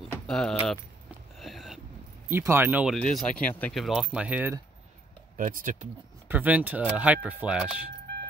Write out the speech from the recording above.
You probably know what it is. I can't think of it off my head, but it's to prevent hyperflash.